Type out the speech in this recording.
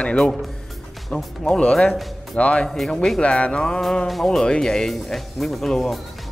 Này luôn. Máu lửa thế. Rồi thì không biết là nó máu lửa như vậy, không biết mình có lưu không.